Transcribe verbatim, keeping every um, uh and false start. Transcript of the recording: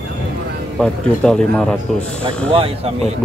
empat juta lima ratus. Rek dua sami.